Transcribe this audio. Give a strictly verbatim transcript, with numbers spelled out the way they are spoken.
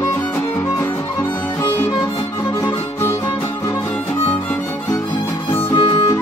(no speech)